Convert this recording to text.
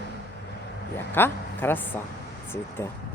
Яка краса цвіте.